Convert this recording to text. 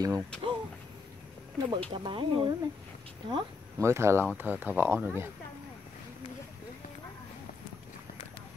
Luôn. Nó bự chà bá luôn. Đó. Mới thờ lâu thờ vỏ rồi kìa.